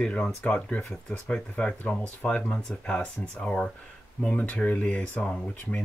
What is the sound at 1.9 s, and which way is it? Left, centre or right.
Speech, centre.